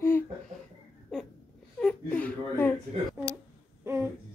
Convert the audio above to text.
He's recording it too.